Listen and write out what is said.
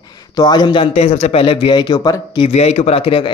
तो आज हम जानते हैं सबसे पहले VI के ऊपर कि VI के ऊपर आखिर।